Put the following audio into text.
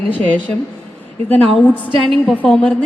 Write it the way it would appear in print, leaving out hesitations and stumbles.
ശേഷം is an outstanding performer.